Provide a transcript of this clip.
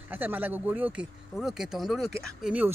Àti ẹ̀ máa la gbogbo orí òkè, orí òkè tọ̀hún lórí òkè. Èmi ò.